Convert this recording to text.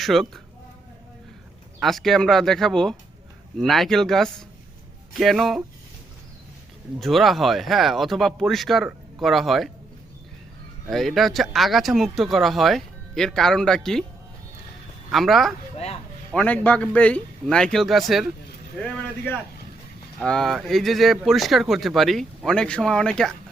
দর্শক, আজকে আমরা দেখাবো নারকেল গাছ কেন ঝোড়া হয়, হ্যাঁ, অথবা পরিষ্কার করা হয়। এটা হচ্ছে আগাছা মুক্ত করা হয়। এর কারণটা কি? আমরা অনেকভাবেই নারকেল গাছের এই যে পরিষ্কার করতে পারি। অনেক সময় অনেকে